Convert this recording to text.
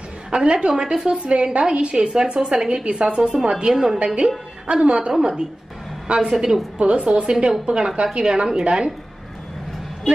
അതല്ല tomato sauce വേണ്ട, ഈ ഷെസ്വാൻ സോസ് അല്ലെങ്കിൽ പിസ്സ സോസ് മതിയെന്നുണ്ടെങ്കിൽ അത് മാത്രം മതി. ആവശ്യത്തിന് ഉപ്പ്, സോസിന്റെ ഉപ്പ് കണക്കാക്കി വേണം ഇടാൻ.